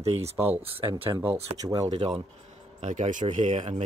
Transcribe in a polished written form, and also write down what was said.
These bolts, M10 bolts, which are welded on, go through here and